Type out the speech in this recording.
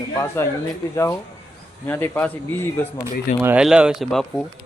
પાછા યુનિટી જાઓ, ત્યાંથી પાછી બીજી બસમાં બેસી. અમારે હેલા આવે છે બાપુ.